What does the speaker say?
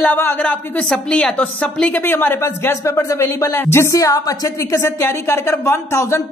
अलावा अगर आपकी कोई सप्ली है तो सप्ली के भी हमारे पास guess papers available हैं, जिससे आप अच्छे तरीके से तैयारी कर कर 1000।